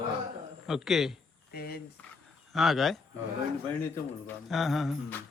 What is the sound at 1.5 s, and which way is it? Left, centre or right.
Speech, left.